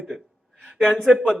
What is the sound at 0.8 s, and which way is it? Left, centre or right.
Speech, centre.